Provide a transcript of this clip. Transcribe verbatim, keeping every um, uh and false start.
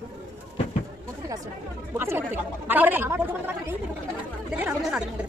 বোলপুর থেকে আসছে। আসছে বোলপুর থেকে। বাড়ি এখানেই?